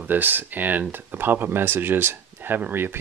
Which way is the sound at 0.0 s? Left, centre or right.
Right.